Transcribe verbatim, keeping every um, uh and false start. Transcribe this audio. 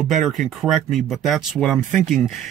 Better can correct me, but that's what I'm thinking.